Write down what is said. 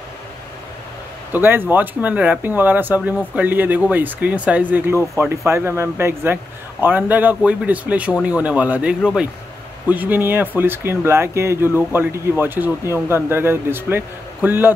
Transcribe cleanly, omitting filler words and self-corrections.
तो guys watch की मैंने रैपिंग वगैरह सब रिमूव कर ली है। देखो भाई स्क्रीन साइज देख लो 45 mm पे एग्जैक्ट, और अंदर का कोई भी डिस्प्ले शो नहीं होने वाला। देख लो भाई कुछ भी नहीं है, full screen black है। जो लो क्वालिटी की वॉचेस होती हैं उनका अंदर का डिस्प्ले खुला।